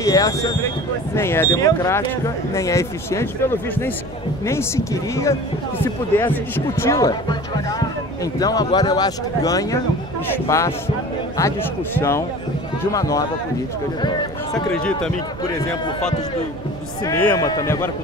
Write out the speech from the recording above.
E essa nem é democrática, nem é eficiente, pelo visto nem se queria que se pudesse discuti-la. Então agora eu acho que ganha espaço a discussão de uma nova política de drogas. Você acredita, Amin, que, por exemplo, o fato do cinema também, agora com